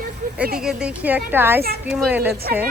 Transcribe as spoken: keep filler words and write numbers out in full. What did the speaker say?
এদিকে দেখি একটা আইসক্রিমও এনেছে।